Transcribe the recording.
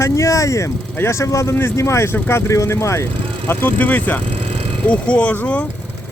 Ганяєм! А я ще Влада не знімаю, ще в кадрі його немає. А тут дивися, ухожу.